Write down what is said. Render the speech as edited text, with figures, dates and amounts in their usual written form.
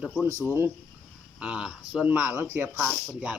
ธคุณสูง ส่วนมากลางเทื่อพระเพิ่นย้าน